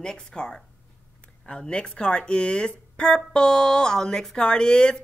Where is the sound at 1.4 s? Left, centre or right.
Centre.